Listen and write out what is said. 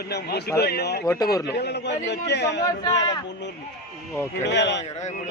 ఒట్టుగూర్లు. Okay.